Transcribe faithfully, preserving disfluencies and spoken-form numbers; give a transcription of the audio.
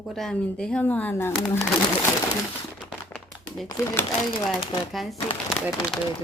그램인데 현우 하나, 은우 하나 이렇게. 이제 집에 빨리 와서 간식거리도.